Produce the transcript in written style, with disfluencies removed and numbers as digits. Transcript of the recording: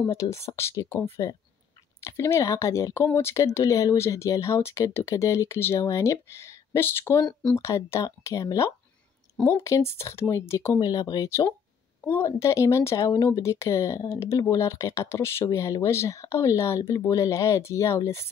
وما تلصقش لكم في الملعقه ديالكم، وتقادوا ليها الوجه ديالها وتقادوا كذلك الجوانب باش تكون مقاده كاملة. ممكن تستخدموا يديكم الا بغيتو، ودائما تعاونوا بديك البلبوله رقيقه ترشوا بها الوجه، او لا البلبوله العادية ولا.